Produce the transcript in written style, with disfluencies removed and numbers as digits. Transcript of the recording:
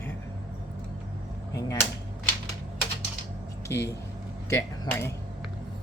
ง่ายๆ กีแกะหอย